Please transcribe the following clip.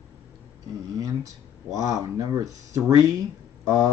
And wow, number 3 of